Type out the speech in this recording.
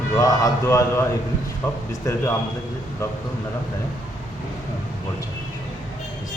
ধোয়া, হাত ধোয়া ধোয়া এগুলি সব বিস্তারিত আমাদের যে ডক্টর ম্যাডাম তিনি বলছেন।